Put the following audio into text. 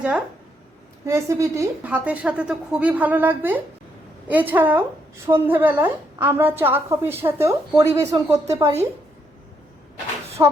রেসিপিটি ভাতের সাথে তো খুবই ভালো লাগবে। এছাড়াও সন্ধেবেলায় আমরা চা কফির সাথেও পরিবেশন করতে পারি।